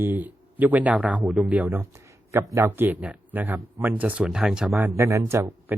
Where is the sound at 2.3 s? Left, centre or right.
Right; by 4.3 s centre.